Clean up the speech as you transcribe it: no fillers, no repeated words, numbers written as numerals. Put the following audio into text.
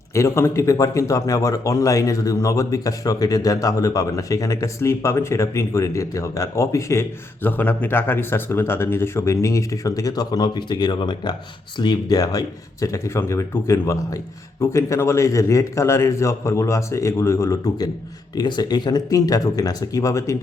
এরকম একটি পেপার কিন্তু আপনি আবার অনলাইনে যদি নগদ বিকাশ রকেটে দেন তাহলে পাবেন না, সেখানে একটা স্লিপ পাবেন, সেটা প্রিন্ট করে দিতে হবে। আর অফিসে যখন আপনি টাকা রিচার্জ করবেন তাদের নিজস্ব ভেন্ডিং স্টেশন থেকে, তখন অফিস থেকে এরকম একটা স্লিপ দেওয়া হয়, যেটাকে সংক্ষেপে টোকেন বলা হয়। টোকেন কেন বলে? এই যে রেড কালারের যে অক্ষরগুলো আছে এগুলোই হলো টোকেন, ঠিক আছে? এইখানে তিনটা টোকেন আছে। কিভাবে তিনটা?